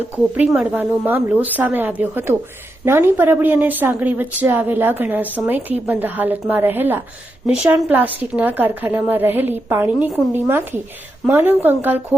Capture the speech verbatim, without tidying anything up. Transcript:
ખોપડી મળવાનો મામલો સામે આવ્યો હતો. નાની પરબડી અને સાંકડી વચ્ચે આવેલા ઘણા સમયથી બંધ હાલતમાં રહેલા નિશાન પ્લાસ્ટિકના કારખાનામાં રહેલી પાણીની કુંડીમાંથી માનવ કંકાલ.